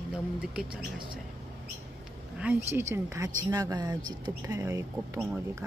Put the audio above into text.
너무 늦게 잘랐어요. 한 시즌 다 지나가야지 또 펴요, 이 꽃봉오리가.